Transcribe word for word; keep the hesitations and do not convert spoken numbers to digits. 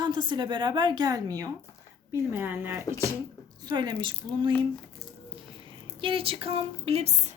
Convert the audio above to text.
Çantasıyla beraber gelmiyor. Bilmeyenler için söylemiş bulunayım. Yeni çıkan Blips.